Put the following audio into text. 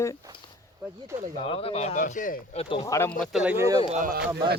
પછી ચો લઈ જાવ? તો હાડા મસ્ત લઈ જાય.